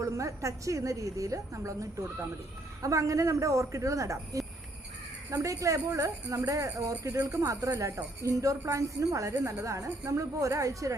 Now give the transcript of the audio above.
Touch ചെയ്യുന്ന രീതിയിൽ നമ്മളൊന്ന് ഇട്ട് കൊടുത്താൽ മതി. അപ്പോൾ അങ്ങനെ നമ്മുടെ ഓർക്കിഡുകൾ നടാം. നമ്മുടെ ഈ ക്ലേ ബോള് നമ്മുടെ ഓർക്കിഡുകൾക്ക് മാത്രമല്ല കേട്ടോ, ഇൻഡോർ പ്ലാന്റ്സിനും വളരെ നല്ലതാണ്. നമ്മളിപ്പോൾ ഒരാഴ്ച